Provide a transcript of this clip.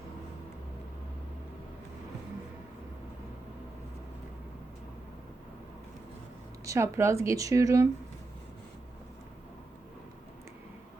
Çapraz geçiyorum.